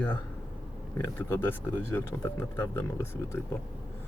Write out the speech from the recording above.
Nie, tylko deskę rozdzielczą tak naprawdę mogę sobie tutaj.